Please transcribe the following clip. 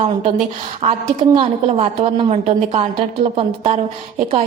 ఉంటుంది. ఆర్థికంగా అనుకూల వాతావరణం ఉంటుంది. కాంట్రాక్టులు పొందుతారు. ఇక